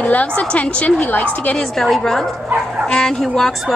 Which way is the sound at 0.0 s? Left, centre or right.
Left.